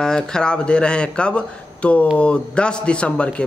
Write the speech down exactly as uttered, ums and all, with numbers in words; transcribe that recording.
ख़राब दे रहे हैं। कब? तो दस दिसंबर के।